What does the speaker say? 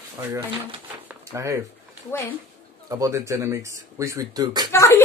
Oh, yeah. I know. I have. When? About the Genomics, which we took.